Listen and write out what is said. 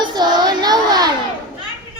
999.